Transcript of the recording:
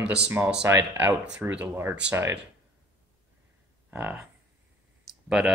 The small side out through the large side. But